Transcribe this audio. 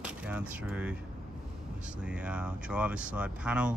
Down through obviously our driver's side panel.